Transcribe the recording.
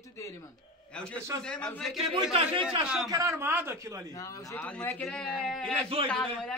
Dele, mano. É o jeito dele, mas porque muita gente achou que era armado aquilo ali. Não, é o jeito do moleque, ele é doido, né? Ele é